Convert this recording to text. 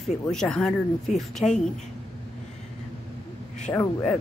It was 115. So